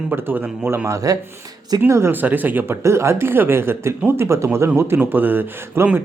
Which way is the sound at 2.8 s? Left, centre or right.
Right.